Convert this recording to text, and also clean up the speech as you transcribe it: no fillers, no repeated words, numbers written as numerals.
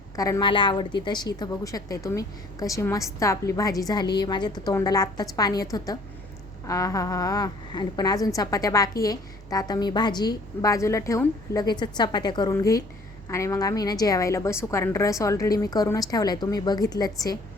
कारण मला आवडती तशी. इथं बघू शकताय तुम्ही कशी मस्त आपली भाजी झाली. माझ्या तर तोंडाला आत्ताच पाणी येत होतं. आ हा हा. आणि पण अजून चपात्या बाकी आहे, तर आता मी भाजी बाजूला ठेवून लगेचच चपात्या करून घेईल आणि मग आम्ही ना जेवायला बसू, कारण रस ऑलरेडी मी करूनच ठेवला आहे, तुम्ही बघितलंच आहे.